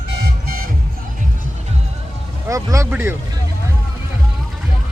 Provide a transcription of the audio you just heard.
Blog video.